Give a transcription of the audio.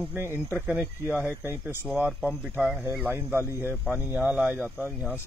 ने इंटरकनेक्ट किया है, कहीं पे सोलार पंप बिठाया है, लाइन डाली है, पानी यहाँ लाया जाता है, यहाँ से।